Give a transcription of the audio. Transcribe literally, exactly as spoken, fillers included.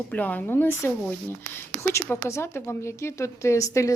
Купляю, ну не сьогодні. І хочу показати вам, які тут е, стилізації.